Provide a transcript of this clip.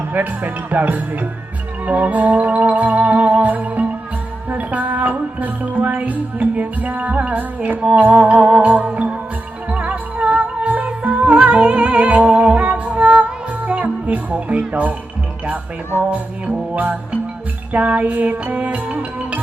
เพชรเป็นดารุณี มอง เธอสาวเธอสวยที่ยังได้ มอง หากน้องไม่สวย พี่คงไม่มอง หากน้องไม่แจ่ม พี่คงไม่จ้องที่จะไปมองที่หัวใจเต้น